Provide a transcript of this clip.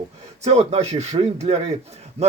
Це от наші Шиндлери,